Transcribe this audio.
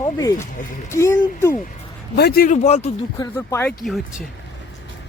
হবে, কিন্তু ভাই তুই একটু বল তোর দুঃখটা, তোর পায়ে কি হচ্ছে?